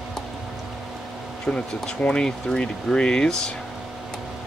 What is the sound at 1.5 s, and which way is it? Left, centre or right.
Speech, left.